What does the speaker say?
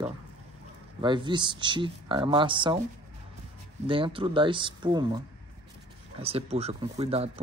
Ó. Vai vestir a armação dentro da espuma. Aí você puxa com cuidado.